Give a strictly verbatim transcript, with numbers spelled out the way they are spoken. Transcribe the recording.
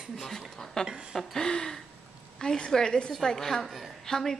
Muscle part. I swear, this is like how, Right there. how many